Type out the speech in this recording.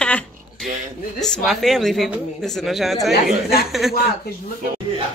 This is my family, people. This is what I'm trying to tell you. That's exactly why, because you look at.